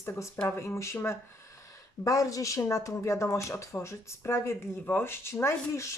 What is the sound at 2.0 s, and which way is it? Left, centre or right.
Speech, left.